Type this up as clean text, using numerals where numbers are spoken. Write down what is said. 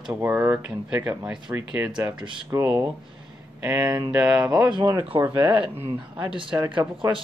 To work and pick up my three kids after school. And I've always wanted a Corvette, and I just had a couple questions.